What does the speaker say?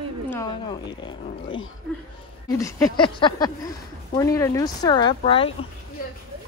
No, I don't eat it, really. You did. We need a new syrup, right? Yes.